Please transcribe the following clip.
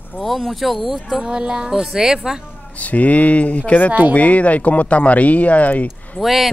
Oh, mucho gusto. Hola. Josefa. Sí, ¿y qué de tu vida? ¿Y cómo está María? Y Bueno.